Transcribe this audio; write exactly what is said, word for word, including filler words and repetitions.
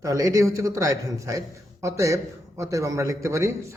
তাহলে এটি হচ্ছে কত? Right hand side. অতএব অতএব আমরা লিখতে পারি।